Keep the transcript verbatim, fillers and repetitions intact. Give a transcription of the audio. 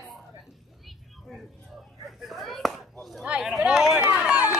Nice. Good eye.